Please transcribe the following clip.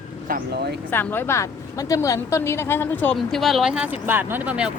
300 300 บาท มันจะเหมือนต้นนี้นะคะท่านผู้ชมที่ว่า150 บาทเนาะที่ป้าแมว